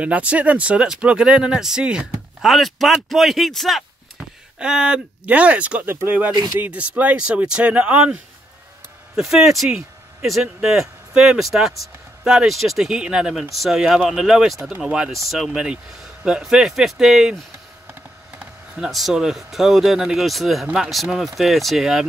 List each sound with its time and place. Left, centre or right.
0.0 s speech: right
2.4 s speech: centre
4.6 s speech: centre
9.1 s speech: centre
15.2 s speech: centre
15.5 s speech: centre
18.9 s speech: centre
20.6 s speech: centre
21.4 s speech: centre